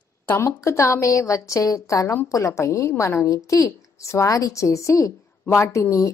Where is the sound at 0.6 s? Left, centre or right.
Left.